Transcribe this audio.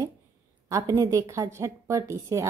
आपने देखा, झटपट इसे।